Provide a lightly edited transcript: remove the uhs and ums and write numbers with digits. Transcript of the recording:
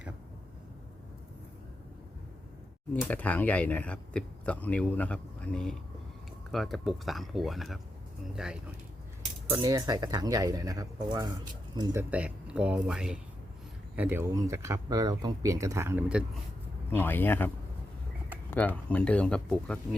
ครับ นี่กระถางใหญ่หน่อยครับ12 นิ้วนะครับ อันนี้ ก็จะปลูก3หัวนะครับมันใหญ่หน่อย ต้นนี้ใส่กระถางใหญ่หน่อยนะครับ เพราะว่ามันจะแตกกอไว แล้วเดี๋ยวมันจะคับแล้วเราต้องเปลี่ยนกระถางเดี๋ยวมันจะ หงอยนะครับ ก็เหมือนเดิมครับปลูกสัก